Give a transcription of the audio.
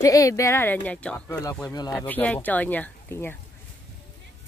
ဘဲရၣ်ဒီးညါကၠီ, အဖံကၠီညါ သ့ၣ်ညါ.